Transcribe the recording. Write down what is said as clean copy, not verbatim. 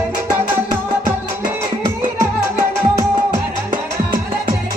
చరితగల తల్లి నీరాజనం.